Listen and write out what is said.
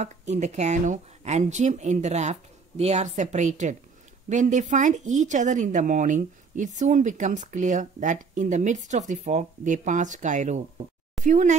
In the canoe and Jim in the raft, they are separated. When they find each other in the morning, it soon becomes clear that in the midst of the fog they passed Cairo. A few